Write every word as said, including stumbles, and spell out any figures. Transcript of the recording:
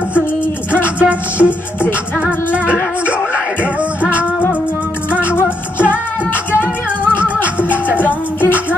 Cause that shit did not last. Let's go like this. Know how a woman will try to get you. So don't get